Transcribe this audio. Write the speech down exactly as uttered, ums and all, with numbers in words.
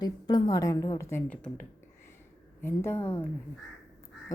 ഇപ്പോഴും വാടാണ്ട് അവിടെ തന്നെ ഇരിപ്പുണ്ട്. എന്താ?